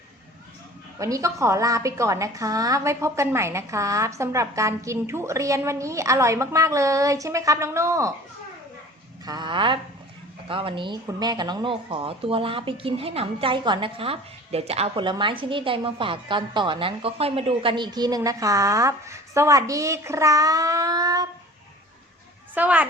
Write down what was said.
วันนี้ก็ขอลาไปก่อนนะคะไว้พบกันใหม่นะครับสำหรับการกินทุเรียนวันนี้อร่อยมากๆเลย ใช่ไหมครับน้องโน่ ครับแล้วก็วันนี้คุณแม่กับน้องโน่ขอตัวลาไปกินให้หนำใจก่อนนะครับ เดี๋ยวจะเอาผลไม้ชนิดใดมาฝากกันต่อนั้นก็ค่อยมาดูกันอีกทีหนึ่งนะครับ สวัสดีครับ สวัส